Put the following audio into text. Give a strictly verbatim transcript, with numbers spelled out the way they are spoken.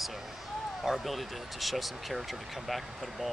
So our ability to, to show some character, to come back and put a ball.